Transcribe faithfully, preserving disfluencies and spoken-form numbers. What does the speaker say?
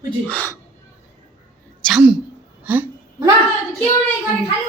জামু। হ্যাঁ। না, কেউ নেই ঘরে, খালি।